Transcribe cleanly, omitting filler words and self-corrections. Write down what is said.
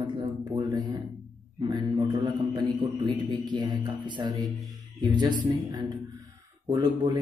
मतलब बोल रहे हैं। And Motorola company को ट्वीट भी किया है काफ़ी सारे यूजर्स ने, एंड वो लोग बोले।